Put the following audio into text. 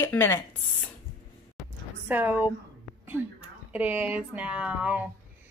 Minutes. So it is now